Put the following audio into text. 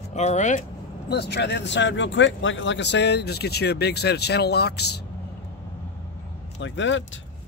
All right, let's try the other side real quick. Like I said, just get you a big set of channel locks like that.